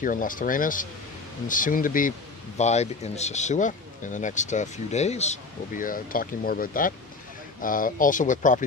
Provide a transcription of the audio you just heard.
Here in Las Terrenas, and soon to be Vibe in Sosua in the next few days. We'll be talking more about that. Also with Property